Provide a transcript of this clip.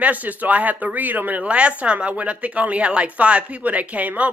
Messages, so I have to read them. And the last time I went, I think I only had like 5 people that came up.